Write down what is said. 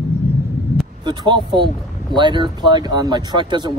The 12-volt lighter plug on my truck doesn't